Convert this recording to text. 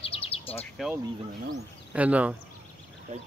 Eu acho que é oliva, não é não? É não.